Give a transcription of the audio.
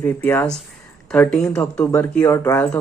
हुई प्याज 13 अक्टूबर की और 12।